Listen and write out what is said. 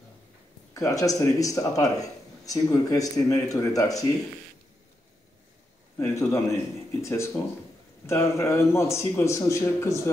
Că această revistă apare. Sigur că este meritul redacției, meritul doamnei Pițescu, dar în mod sigur sunt și câțiva.